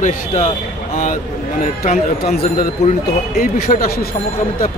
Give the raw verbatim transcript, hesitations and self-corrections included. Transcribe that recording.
সেটা মানে ট্রান্সজেন্ডারে পরিণত হয়, এই বিষয়টা আসলে সমকামিতা।